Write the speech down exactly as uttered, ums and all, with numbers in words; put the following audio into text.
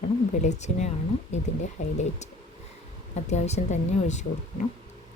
വെളിച്ചെണ്ണയാണ് ഇതിന്റെ ഹൈലൈറ്റ്. അത്യാവശ്യം തന്നെ ഒഴിച്ചു കൊടുക്കണം.